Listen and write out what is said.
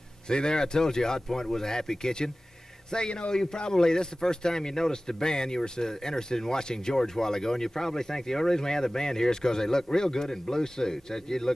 See there, I told you Hotpoint was a happy kitchen. Say, you know, you probably, this is the first time you noticed the band. You were so interested in watching George a while ago, and you probably think the only reason we have the band here is because they look real good in blue suits. You'd look